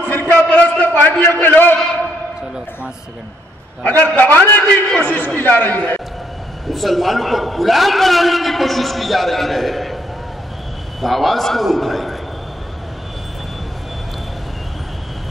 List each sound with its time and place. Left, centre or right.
0.0 s a sound: left
4.2 s speech: left
6.7 s a man's voice: centre
11.0 s a man's voice: centre